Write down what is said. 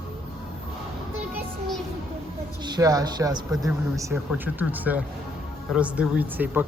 Только снизу тут почему. Щас, щас, подивлюсь, я хочу тут все роздивитися і.